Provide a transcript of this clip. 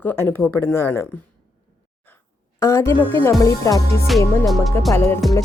അനുഭവപ്പെടുന്നതാണ്. ആദ്യമൊക്കെ നമ്മൾ ഈ പ്രാക്ടീസ് ചെയ്യുമ്പോൾ നമുക്ക് പലതരത്തിലുള്ള